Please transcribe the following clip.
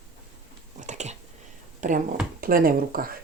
Отаке. Прямо плене в руках.